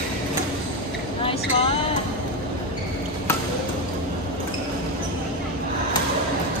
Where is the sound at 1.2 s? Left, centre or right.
Centre.